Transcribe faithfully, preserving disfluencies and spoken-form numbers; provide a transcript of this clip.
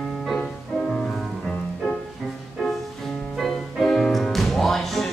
Why should